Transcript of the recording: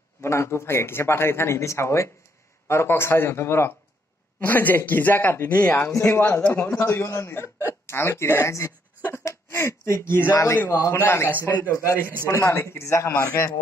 Bono ang tu phaiya kisa bathai thani hinwi sawi. Oro kok salai jong khe borok. Mo je kija ka tini ang ni wana jong. Ang kiri ai si. Te kija malik, phone malik, phone malik kirija kha mar khe.